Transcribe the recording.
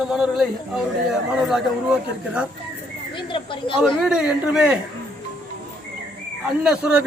மாணவர்களை அவருடைய மாணவர்களாக உருவாக்கியிருக்கிறார். அவர் வீடு என்றுமே அன்ன சுரபி.